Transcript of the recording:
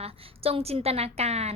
จงจินตนาการ